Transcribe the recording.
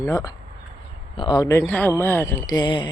เนาะ ก็ออกเดินทางมาตั้งแต่